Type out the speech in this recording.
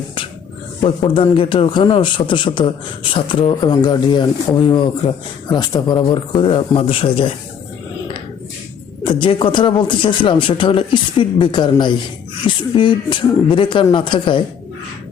ওই প্রধান গেটের ওখানেও শত শত ছাত্র এবং গার্ডিয়ান অভিভাবকরা রাস্তা পারাপার করে মাদ্রাসায় যায়। তো যে কথাটা বলতে চাইছিলাম সেটা হলো স্পিড ব্রেকার নাই। স্পিড ব্রেকার না থাকায়।